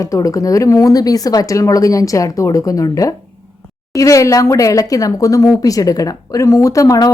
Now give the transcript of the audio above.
കൊടുക്കുന്നത്. ഒരു 3 പീസ് വറ്റൽമുളക് ഞാൻ ചേർത്ത് കൊടുക്കുന്നുണ്ട്. ഇവയെല്ലാം കൂടെ ഇളക്കി നമുക്കൊന്ന് മൂപ്പിച്ചെടുക്കണം. ഒരു മൂത്ത മണം.